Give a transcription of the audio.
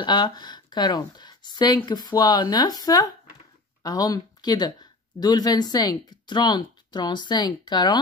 À 40. 5 fois 9 اهم كده، دول 25، 30، 35، 40.